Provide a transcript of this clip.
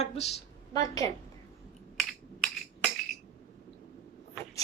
Bakın.